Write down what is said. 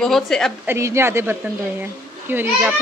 बहुत से अब अरीज ने आधे बर्तन धोए हैं। क्यों अरीज, आप?